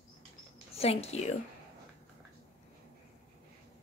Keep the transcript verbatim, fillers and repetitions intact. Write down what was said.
Thank you.